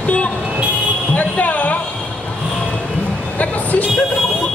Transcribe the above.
একটা সিস্টেমের মধ্য।